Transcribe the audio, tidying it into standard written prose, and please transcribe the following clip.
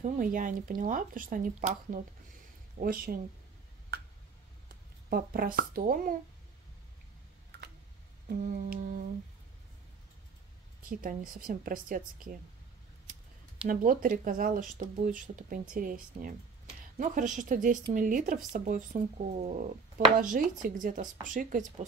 Парфюмы я не поняла, потому что они пахнут очень по-простому. Какие-то они совсем простецкие. На блоттере казалось, что будет что-то поинтереснее. Но хорошо, что 10 мл с собой в сумку положить и где-то спшикать.